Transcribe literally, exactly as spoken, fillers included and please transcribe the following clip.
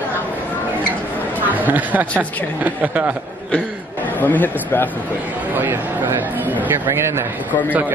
Just kidding. Let me hit this bathroom quick. Oh yeah, go ahead. Here, bring it in there. It's Record me going. okay.